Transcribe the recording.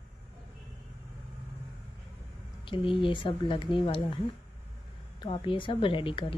के लिए ये सब लगने वाला है, तो आप ये सब रेडी कर।